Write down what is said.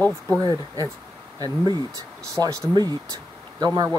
Loaf bread and meat, sliced meat. Don't matter what.